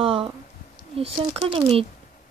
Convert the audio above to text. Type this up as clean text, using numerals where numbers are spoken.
이 생크림이.